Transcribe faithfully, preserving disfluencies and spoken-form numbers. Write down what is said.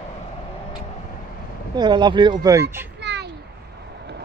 Look at that lovely little beach.